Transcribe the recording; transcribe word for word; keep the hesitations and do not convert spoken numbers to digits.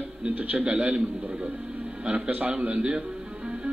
ان انت تشجع الأهلي من المدرجات. أنا في كاس عالم الأندية.